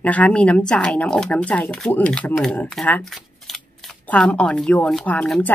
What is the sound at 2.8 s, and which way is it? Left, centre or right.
Speech, centre.